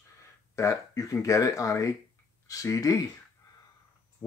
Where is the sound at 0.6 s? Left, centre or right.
Left.